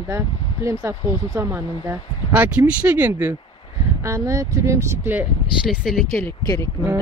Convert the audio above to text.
Племсовхозну заманында. А ким ишлегенди? Аны тюремщикле ишлеселе керек мында.